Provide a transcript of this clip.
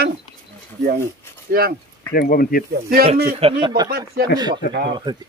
เสียง เสียง เสียงบ่มันทิศ เสียงมีบ่ บ้านเสียงมีบ่ ครับ